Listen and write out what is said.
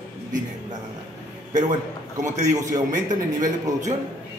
dinero, la verdad. Pero bueno, como te digo, si aumentan el nivel de producción,